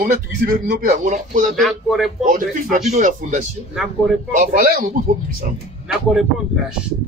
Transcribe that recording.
Etukisi bino mpe yango na mpoza te objectif na bino ya fondation, bavaleur ya Mobutu bobimisa yango. Nakorépondre à chaud.